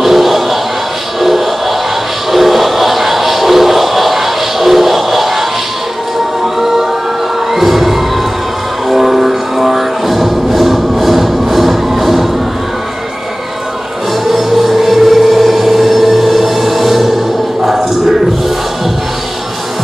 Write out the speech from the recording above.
Forward march. Activate.